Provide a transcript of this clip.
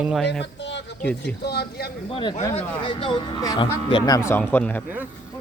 น้อยนะครับ ยืดอยู่ เอาเวียดนามสองคนนะครับ